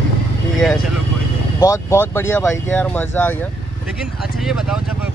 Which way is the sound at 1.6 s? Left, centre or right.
Centre.